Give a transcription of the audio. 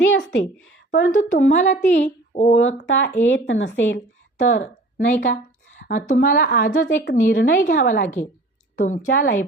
असते, परंतु तुम्हाला ती ओळखता येत नसेल तर, नाही का, तुम्हाला आजच एक निर्णय घ्यावा लागेल तुमच्या लाईफ.